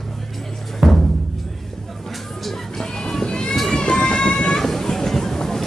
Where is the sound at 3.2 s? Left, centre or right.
Left.